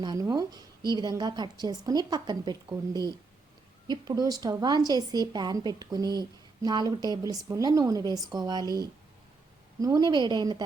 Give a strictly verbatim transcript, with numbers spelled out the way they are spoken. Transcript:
ఈ విధంగా కట్ చేసుకుని పక్కన పెట్టుకోండి. ఇప్పుడు స్టవ్ ఆన్ చేసి ప్యాన్ పెట్టుకుని నాలుగు టేబుల్ స్పూన్ల నూనె వేసుకోవాలి. నూనె వేడైన.